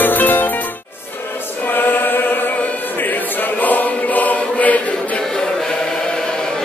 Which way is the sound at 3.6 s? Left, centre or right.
Left.